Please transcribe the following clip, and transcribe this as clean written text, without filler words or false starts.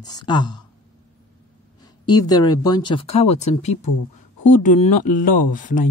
Are. If there are a bunch of cowards and people who do not love Nigeria.